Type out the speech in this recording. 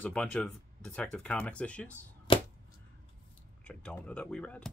There's a bunch of Detective Comics issues, which I don't know that we read.